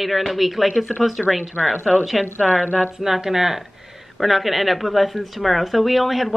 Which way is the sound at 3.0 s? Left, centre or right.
Centre.